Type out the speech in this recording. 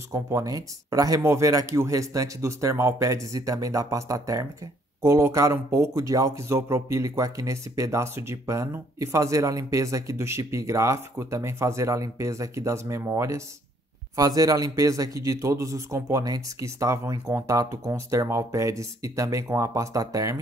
Componentes, para remover aqui o restante dos thermal pads e também da pasta térmica. Colocar um pouco de álcool isopropílico aqui nesse pedaço de pano e fazer a limpeza aqui do chip gráfico, também fazer a limpeza aqui das memórias. Fazer a limpeza aqui de todos os componentes que estavam em contato com os thermal pads e também com a pasta térmica.